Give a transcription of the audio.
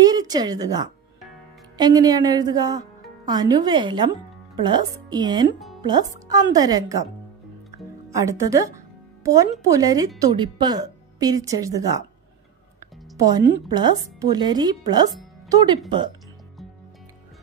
പിരിച്ചെഴുതുക. എങ്ങനെയാണ് എഴുതുക? അനുവേലം plus N plus അന്തരംഗം. അടുത്തത് പൊൻപുലരി തുടിപ്പ്. പിരിച്ചെഴുതുക. പൊൻ പ്ലസ് പുലരി പ്ലസ് തുടിപ്പ്.